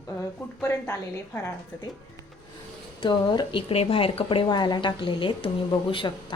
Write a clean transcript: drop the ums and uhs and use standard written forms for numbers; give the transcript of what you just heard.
कुठपर्यंत आलेले फराळाचं ते. तर इकडे बाहेर कपडे वाळायला टाकलेले आहेत, तुम्ही बघू शकता.